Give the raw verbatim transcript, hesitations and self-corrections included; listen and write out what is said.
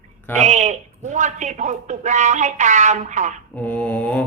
ครับ แต่งวด สิบหก ตุลาให้ตามค่ะ โอ้